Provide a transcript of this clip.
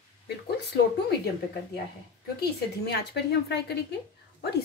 बिल्कुल slow to medium पे कर दिया है, क्योंकि इसे धीमी आंच पर ही हम फ्राई करेंगे। और